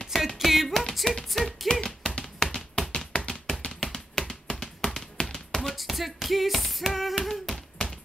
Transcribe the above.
月餅月餅月さ。